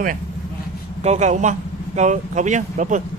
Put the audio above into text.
Kau kat rumah, kau punya berapa?